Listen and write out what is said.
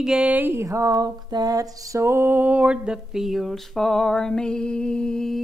Gay hawk that soared the fields for me.